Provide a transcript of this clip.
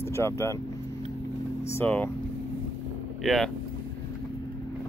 The job done. So, yeah.